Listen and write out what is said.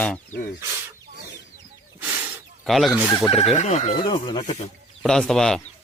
காலக்கண்ணு ஊட்டி போட்டிருக்கு. விடு மாப்பிள்ள, நக்கட்டும். விடாஸ்தவா.